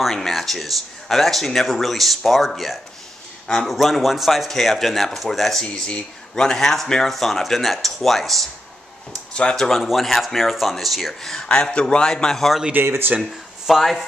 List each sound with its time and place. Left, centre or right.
0.0 s speech: centre
3.4 s a man's voice: centre
3.7 s speech: centre
5.6 s speech: centre
9.3 s speech: centre
9.6 s speech: centre
11.6 s a man's voice: centre
12.8 s speech: right
13.2 s speech: centre